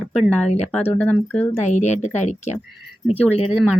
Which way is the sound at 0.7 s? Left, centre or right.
Centre.